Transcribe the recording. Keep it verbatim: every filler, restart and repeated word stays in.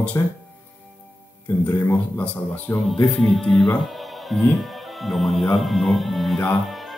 Tendremos la salvación definitiva y la humanidad no vivirá.